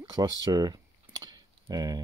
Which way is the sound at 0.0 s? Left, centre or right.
Centre.